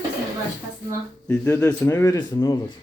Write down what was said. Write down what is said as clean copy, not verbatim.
Misiniz başkasına? Dedesine verirsin ne olacak?